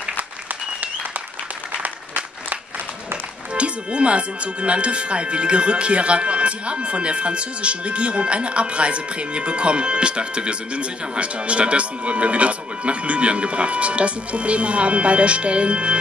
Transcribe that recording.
Diese Roma sind sogenannte freiwillige Rückkehrer. Sie haben von der französischen Regierung eine Abreiseprämie bekommen. Ich dachte, wir sind in Sicherheit. Stattdessen wurden wir wieder zurück nach Libyen gebracht. Dass sie Probleme haben bei der Stellen.